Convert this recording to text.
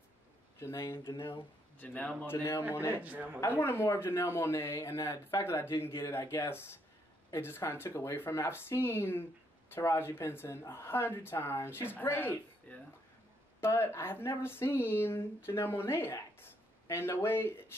Janelle Monáe. Janelle Monáe. I just wanted more of Janelle Monáe, and the fact that I didn't get it, I guess it just kind of took away from it. I've seen Taraji Henson 100 times. She's great. Yeah. But I've never seen Janelle Monáe act. And the way